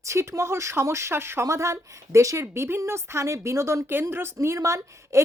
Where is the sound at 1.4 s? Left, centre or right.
Right.